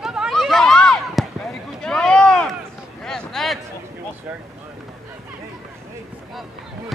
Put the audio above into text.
Very good job. Yes, next.